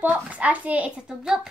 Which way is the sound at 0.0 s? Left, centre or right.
Centre.